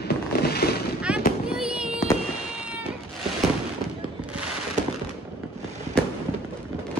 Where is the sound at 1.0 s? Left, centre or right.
Centre.